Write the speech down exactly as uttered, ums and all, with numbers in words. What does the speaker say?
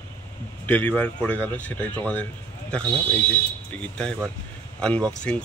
Deliver করে গেল, সেটাই তোমাদের দেখালাম। এই যে টিকিটটা এবার আনবক্সিং।